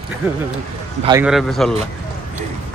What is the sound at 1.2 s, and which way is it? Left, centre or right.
Speech, centre.